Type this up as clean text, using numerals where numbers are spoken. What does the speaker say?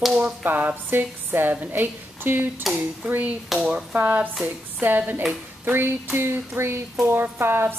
4, 5, 6, 7, 8, 2, 2, 3, 4, 5, 6, 7, 8, 3, 2, 3, 4, 5,